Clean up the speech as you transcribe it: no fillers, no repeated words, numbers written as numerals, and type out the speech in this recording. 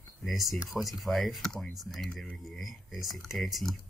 Let's say 45.90 here. Let's say 30.